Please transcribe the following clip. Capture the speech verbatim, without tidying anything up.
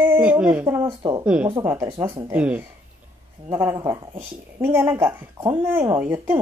をね、膨らますと面白くなったりしますんで、うん。なかなかほら、ひみんななんか、こんなの言っても。